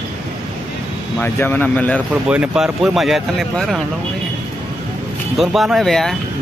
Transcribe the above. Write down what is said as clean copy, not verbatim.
Maja mena mele pura boy nepar pura maja tan nepar hon lo. Don bano e beya.